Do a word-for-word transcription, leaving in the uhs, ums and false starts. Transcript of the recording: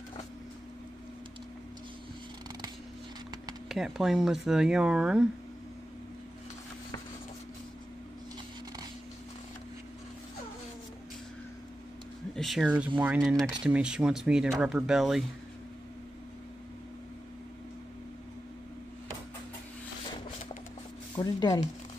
Cat playing with the yarn. Cher's whining next to me. She wants me to rub her belly. Go to Daddy.